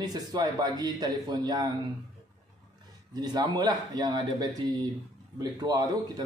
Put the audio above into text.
Ini sesuai bagi telefon yang jenis lama lah, yang ada bateri boleh keluar tu, kita.